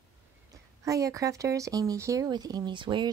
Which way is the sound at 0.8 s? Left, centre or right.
Right.